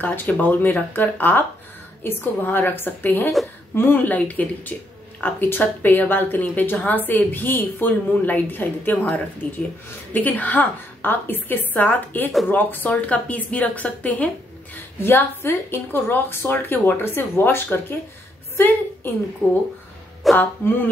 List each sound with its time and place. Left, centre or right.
0.0 s a woman's voice: left
15.0 s a woman's voice: left
19.0 s a woman's voice: left